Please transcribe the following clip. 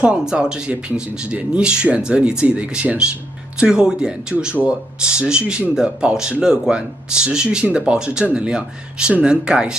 创造这些平行世界，你选择你自己的一个现实。最后一点就是说，持续性的保持乐观，持续性的保持正能量，是能改。